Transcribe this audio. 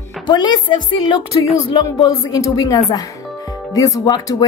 Police FC looked to use long balls into wingers. This worked well.